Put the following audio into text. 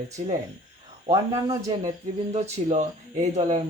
ছিলেন। অন্যান্য যে নেতৃবৃন্দ ছিল এই দলের।